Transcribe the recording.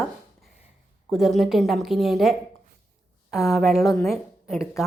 കുതിർന്നിട്ടുണ്ട്. നമുക്കിനി അതിന്റെ വെള്ളം ഒന്ന് എടുക്കാം.